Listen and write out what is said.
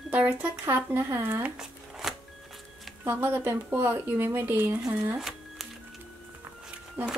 Director Cut นะคะ แล้วก็จะเป็นพวก You Make My Day นะคะ แล้วก็